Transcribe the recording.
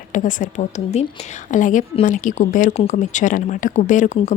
కరెక్ట్గా సరిపోతుంది. అలాగే మనకి కుబేర కుంకుమ ఇచ్చారనమాట. కుబేర కుంకుమ.